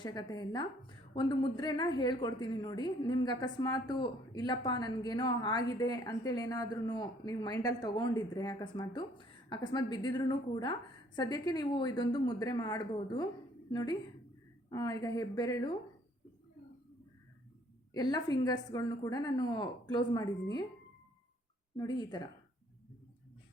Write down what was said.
ಅವಶ್ಯಕತೆ ಇಲ್ಲ. ಒಂದು ಮುದ್ರೆನ ಹೇಳ್ಕೊಡ್ತೀನಿ ನೋಡಿ. ನಿಮ್ಗೆ ಅಕಸ್ಮಾತು ಇಲ್ಲಪ್ಪ ನನಗೇನೋ ಆಗಿದೆ ಅಂತೇಳಿ ಏನಾದ್ರೂ ನೀವು ಮೈಂಡಲ್ಲಿ ತೊಗೊಂಡಿದ್ರೆ, ಅಕಸ್ಮಾತ್ ಬಿದ್ದಿದ್ರೂ ಕೂಡ ಸದ್ಯಕ್ಕೆ ನೀವು ಇದೊಂದು ಮುದ್ರೆ ಮಾಡ್ಬೋದು ನೋಡಿ. ಈಗ ಹೆಬ್ಬೆರಳು ಎಲ್ಲ ಫಿಂಗರ್ಸ್ಗಳನ್ನು ಕೂಡ ನಾನು ಕ್ಲೋಸ್ ಮಾಡಿದ್ದೀನಿ ನೋಡಿ ಈ ಥರ.